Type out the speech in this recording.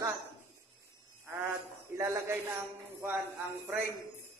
At ilalagay ng ang frame.